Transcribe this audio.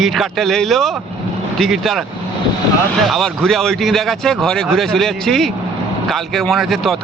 Ticket কাটতে লেইলো, ticket তার আবার ঘুরে ওয়েটিং দেখাচ্ছে, ঘরে ঘুরে চলে যাচ্ছি। কালকের মনে হচ্ছে।